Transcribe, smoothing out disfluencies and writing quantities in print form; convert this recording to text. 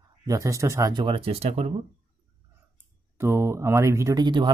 যথেষ্ট সাহায্য করার চেষ্টা করব। তো আমার এই ভিডিওটি যদি ভালো